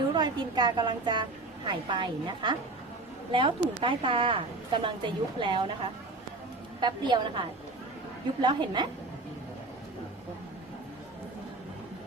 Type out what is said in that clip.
้วรอยตีนกากำลังจะหายไปนะคะ แล้วถุงใต้ตากำลังจะยุบแล้วนะคะ แป๊บเดียวนะคะ ยุบแล้วเห็นไหม